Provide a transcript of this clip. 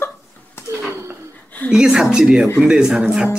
이게 삽질이에요. 군대에서 하는 삽질.